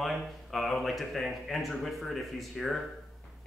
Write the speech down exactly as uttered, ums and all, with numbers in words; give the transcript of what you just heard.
Uh, I would like to thank Andrew Whitford, if he's here.